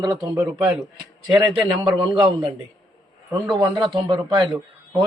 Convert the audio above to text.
290 రూపాయలు. చీర అయితే నెంబర్ 1గా ఉందండి. 290 రూపాయలు.